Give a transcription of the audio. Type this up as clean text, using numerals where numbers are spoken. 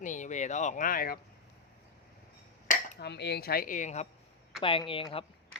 นี่เวทเอาออกง่ายครับ ทำเองใช้เองครับ แปลงเองครับ